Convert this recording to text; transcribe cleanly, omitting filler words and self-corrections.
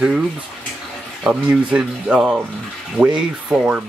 Tubes. I'm using waveform